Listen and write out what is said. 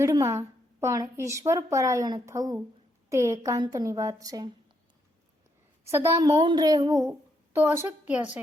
ભીડમાં પણ ઈશ્વરપરાયણ થવું તે એકાંતની વાત છે. સદા મૌન રહેવું તો અશક્ય છે.